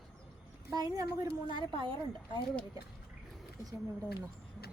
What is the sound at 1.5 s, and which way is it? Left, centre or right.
Speech, right.